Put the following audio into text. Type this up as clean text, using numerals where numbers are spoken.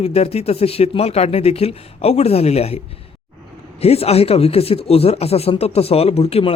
विद्यार्थी तसेच शेतमाल काढणे देखील अवघड झालेले आहे. हेच आहे का विकसित ओझर, असा संतप्त सवाल बुडकीमळा.